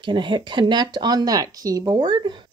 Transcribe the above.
Gonna hit connect on that keyboard.